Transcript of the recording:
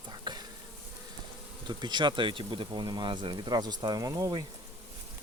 Так. Допечатають, і буде повний магазин. Відразу ставимо новий.